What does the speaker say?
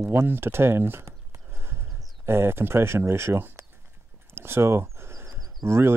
1 to 10 compression ratio. So really,